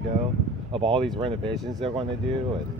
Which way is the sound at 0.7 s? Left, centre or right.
Centre.